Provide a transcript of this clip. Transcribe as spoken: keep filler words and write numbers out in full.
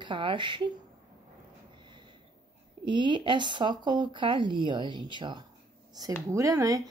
Encaixe. E é só colocar ali, ó, gente, ó. Segura, né?